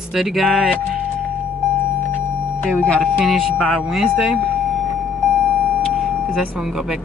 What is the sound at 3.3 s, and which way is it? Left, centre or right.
Speech, centre.